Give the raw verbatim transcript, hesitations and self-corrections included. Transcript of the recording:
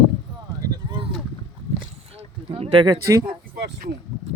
দেখাচ্ছি।